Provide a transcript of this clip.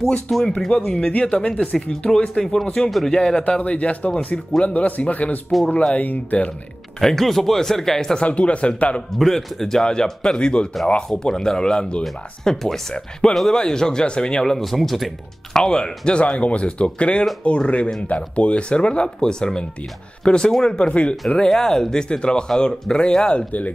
Puesto en privado inmediatamente se filtró esta información, pero ya era tarde, ya estaban circulando las imágenes por la internet. E incluso puede ser que a estas alturas el tal Brett ya haya perdido el trabajo por andar hablando de más. Puede ser. Bueno, de BioShock ya se venía hablando hace mucho tiempo. A ver, ya saben cómo es esto. Creer o reventar. Puede ser verdad, puede ser mentira. Pero según el perfil real de este trabajador real de